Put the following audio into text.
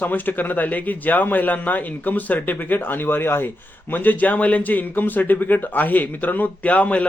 समाविष्ट करण्यात आली आहे की ज्या महिलांना इन्कम सर्टिफिकेट अनिवार्य आहे, म्हणजे ज्या महिलांचे इन्कम सर्टिफिकेट आहे मित्रांनो, त्या महिला.